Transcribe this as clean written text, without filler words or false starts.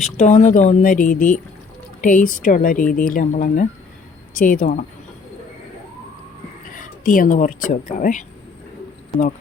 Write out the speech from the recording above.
ഇഷ്ടമെന്ന് തോന്നുന്ന രീതി, ടേസ്റ്റുള്ള രീതിയിൽ നമ്മളങ്ങ് ചെയ്തോണം. തീ ഒന്ന് കുറച്ച് വെക്കാവേ. നോക്കാം.